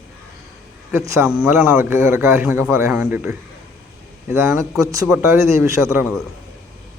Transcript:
ഒക്കെ ചമ്മലാണ് ആൾക്ക് വേറെ കാര്യങ്ങളൊക്കെ പറയാൻ വേണ്ടിയിട്ട്. ഇതാണ് കൊച്ചു പട്ടാഴി ദേവീക്ഷേത്രമാണിത്.